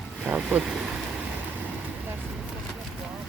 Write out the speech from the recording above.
Так от.